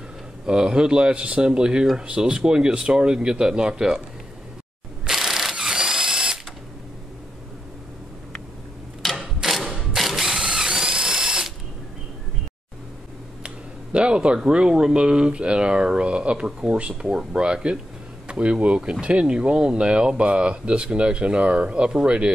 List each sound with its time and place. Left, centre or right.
0.5 s speech: centre
5.0 s drill: centre
9.0 s mechanisms: centre
13.9 s speech: centre